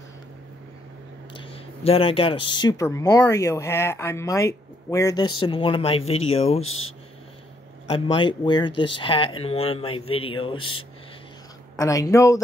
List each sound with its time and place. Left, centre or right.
1.3 s speech: left
7.9 s speech: left